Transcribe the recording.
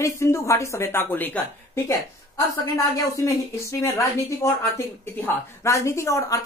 यानी सिंधु घाटी सभ्यता को लेकर, ठीक है। अब सेकंड आ गया उसी में हिस्ट्री में राजनीतिक और आर्थिक इतिहास। राजनीतिक और आर्थिक।